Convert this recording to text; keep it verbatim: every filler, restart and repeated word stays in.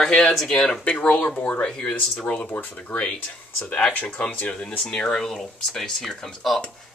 Our heads, again, a big roller board right here. This is the roller board for the grate. So the action comes, you know, then this narrow little space here comes up.